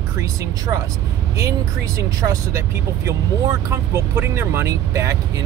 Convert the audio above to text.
Increasing trust. Increasing trust so that people feel more comfortable putting their money back in.